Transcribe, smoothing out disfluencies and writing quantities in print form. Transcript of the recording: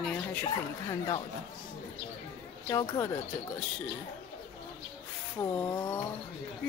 年还是可以看到的。雕刻的这个是佛。